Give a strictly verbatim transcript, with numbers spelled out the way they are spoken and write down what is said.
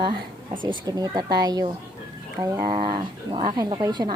Kasi iskinita tayo. Kaya yung aking location ng